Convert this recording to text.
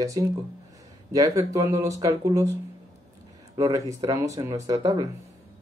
5. Ya efectuando los cálculos, lo registramos en nuestra tabla.